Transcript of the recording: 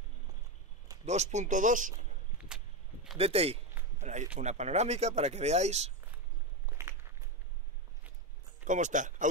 2.2 DTI. Hay una panorámica para que veáis cómo está.